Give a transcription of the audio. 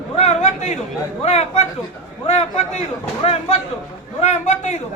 165, 170, 175, 180, 185.